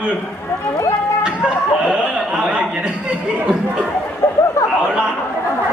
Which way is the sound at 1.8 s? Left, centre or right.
Centre.